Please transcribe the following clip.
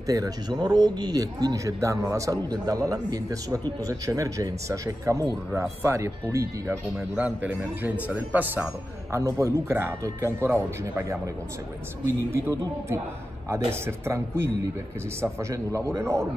Terra ci sono roghi e quindi c'è danno alla salute e danno all'ambiente e soprattutto se c'è emergenza c'è camorra, affari e politica come durante l'emergenza del passato hanno poi lucrato e che ancora oggi ne paghiamo le conseguenze. Quindi invito tutti ad essere tranquilli perché si sta facendo un lavoro enorme.